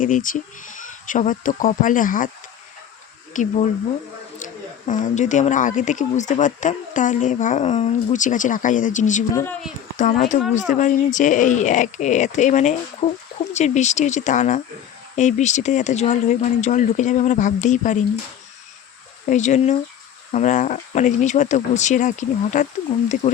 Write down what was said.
দিয়েছি। সবার তো কপালে হাত, কি বলবো। যদি আমরা আগে থেকে বুঝতে পারতাম তাহলে গুছিয়ে গাছিয়ে রাখা যেত জিনিসগুলো। তো আমরা তো বুঝতে পারিনি যে এই এক এত মানে খুব খুব যে বৃষ্টি হয়েছে তা না, এই বৃষ্টিতে এত জল হয়ে মানে জল ঢুকে যাবে আমরা ভাবতেই পারিনি। ওই জন্য আমরা মানে জিনিসপত্র গুছিয়ে রাখিনি। হঠাৎ ঘুম থেকে উঠে।